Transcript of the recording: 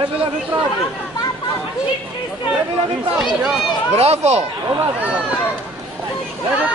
Lewy, lewy, prawy. Lewy, lewy, prawy. Brawo! Lewy.